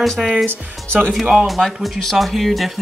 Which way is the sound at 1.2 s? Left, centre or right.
Centre.